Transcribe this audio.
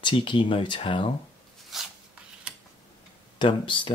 Tiki Motel, Dumpster.